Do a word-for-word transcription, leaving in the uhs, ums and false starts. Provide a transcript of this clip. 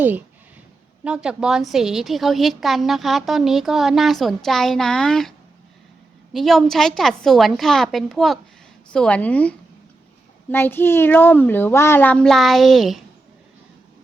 นอกจากบอนสีที่เขาฮิตกันนะคะ ต้นนี้ก็น่าสนใจนะ นิยมใช้จัดสวนค่ะ เป็นพวกสวน ในที่ร่มหรือว่าลำไร